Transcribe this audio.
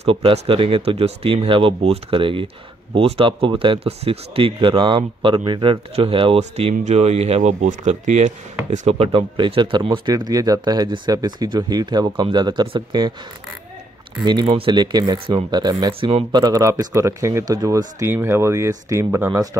इसको प्रेस करेंगे तो जो स्टीम है वो बूस्ट करेगी। बूस्ट आपको बताएं तो 60 ग्राम पर मिनट जो है वो स्टीम जो ये है वो बूस्ट करती है। इसके ऊपर टेम्परेचर थर्मोस्टेट दिया जाता है जिससे आप इसकी जो हीट है वो कम ज़्यादा कर सकते हैं। मिनिमम से लेके मैक्सिमम पर है। मैक्सिमम पर अगर आप इसको रखेंगे तो जो स्टीम है वो ये स्टीम बनाना स्टार्ट।